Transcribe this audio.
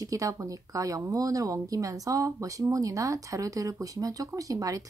이다 보니까 영문을 옮기면서 뭐 신문이나 자료들을 보시면 조금씩 말이